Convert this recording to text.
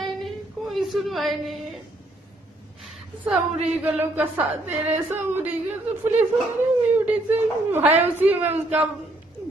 नहीं, कोई सुनवाई नहीं है। सब उन्हीं का लोग का साथ दे रहे, सब उन्हीं का, तो पुलिस वाले भी उन्हीं से है, उसी में उसका।